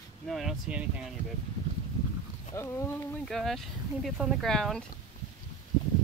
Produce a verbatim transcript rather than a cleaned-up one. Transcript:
No, I don't see anything on you, babe. Oh my gosh. Maybe it's on the ground.